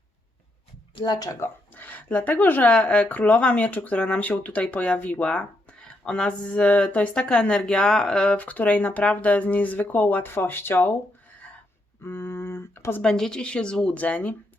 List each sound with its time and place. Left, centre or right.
1.0 s speech: left
1.7 s speech: left
12.0 s a sound: left
13.0 s speech: centre